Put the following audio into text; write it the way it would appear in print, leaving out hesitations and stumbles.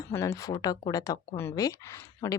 ಒಂದೊಂದು ಫೋಟೋ ಕೂಡ ತಕ್ಕೊಂಡ್ವಿ ನೋಡಿ.